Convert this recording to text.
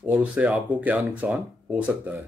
और उससे आपको क्या नुकसान हो सकता है।